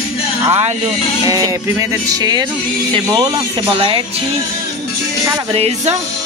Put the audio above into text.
Alho, pimenta de cheiro, cebola, cebolete, calabresa.